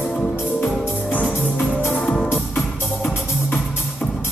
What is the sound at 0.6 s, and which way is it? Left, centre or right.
Music, left.